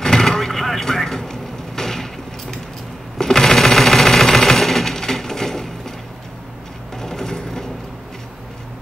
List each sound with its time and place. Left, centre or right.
0.0 s vehicle: centre
3.2 s sewing machine: centre
7.0 s a sound: centre